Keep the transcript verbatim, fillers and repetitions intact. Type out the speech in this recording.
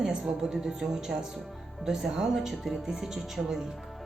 Слободи до цього часу досягало чотири тисячі чоловік.